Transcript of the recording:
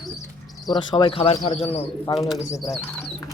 ওরা সবাই খাবার খাওয়ার জন্য পাগল হয়ে গেছে প্রায়।